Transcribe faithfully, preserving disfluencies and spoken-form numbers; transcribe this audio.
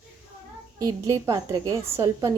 ಇಡ್ಲಿ ಪಾತ್ರೆಗೆ ಸ್ವಲ್ಪ.